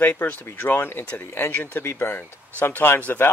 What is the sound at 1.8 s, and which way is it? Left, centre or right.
Speech, left.